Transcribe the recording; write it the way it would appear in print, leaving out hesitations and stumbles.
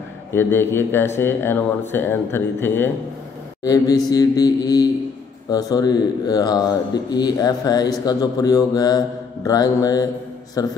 ये देखिए कैसे N1 से N3 थे ये। A B C D E sorry हाँ D E F है, इसका जो प्रयोग है ड्राइंग में।